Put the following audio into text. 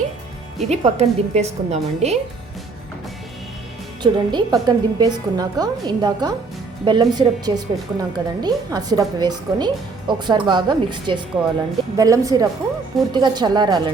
ఇది పక్కన దింపేసుకుందామండి. చూడండి, పక్కన దింపేసుకున్నాక ఇందాక బెల్లం సిరప్ చేసి పెట్టుకున్నాం కదండి, ఆ సిరప్ వేసుకొని ఒకసారి బాగా మిక్స్ చేసుకోవాలండి. బెల్లం సిరప్ పూర్తిగా చల్లారాలండి.